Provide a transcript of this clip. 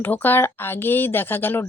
ঢোকার আগেই দেখা গেল।